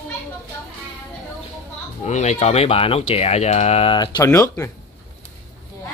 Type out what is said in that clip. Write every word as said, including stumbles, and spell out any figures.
Đây coi mấy bà nấu chè cho nước nè.